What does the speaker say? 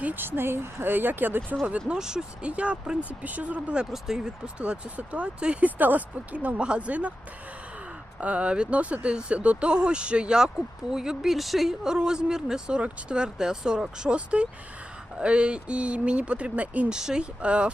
Логічний, як я до цього відношусь. І я, в принципі, що зробила? Я просто її відпустила цю ситуацію і стала спокійно в магазинах відноситись до того, що я купую більший розмір, не 44, а 46. І мені потрібен інший.